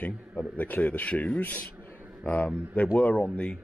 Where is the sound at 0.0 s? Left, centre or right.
Left.